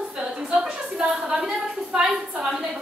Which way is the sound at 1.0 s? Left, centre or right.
Centre.